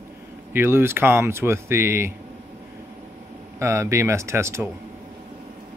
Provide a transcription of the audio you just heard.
You lose comms with the BMS test tool.